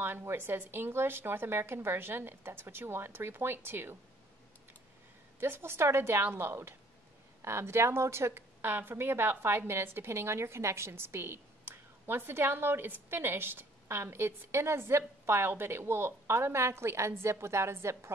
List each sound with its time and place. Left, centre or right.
0.0 s a woman's voice: right
5.4 s a woman's voice: right